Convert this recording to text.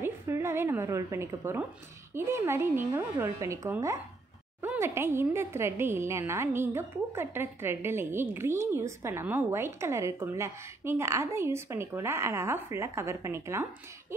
ஃபுல்லாகவே நம்ம ரோல் பண்ணிக்க போகிறோம். இதே மாதிரி நீங்களும் ரோல் பண்ணிக்கோங்க. உங்கள்கிட்ட இந்த த்ரெட்டு இல்லைன்னா நீங்கள் பூ கட்டுற த்ரெட்டுலேயே க்ரீன் யூஸ் பண்ணாமல் ஒயிட் கலர் இருக்கும்ல, நீங்கள் அதை யூஸ் பண்ணி கூட அழகாக ஃபுல்லாக கவர் பண்ணிக்கலாம்.